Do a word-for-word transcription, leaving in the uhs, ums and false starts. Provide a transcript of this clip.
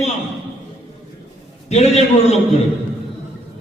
দেড় হাজার করে লোক করে।